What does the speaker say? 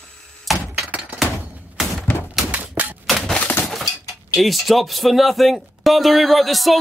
He stops for nothing. Time to rewrite this song.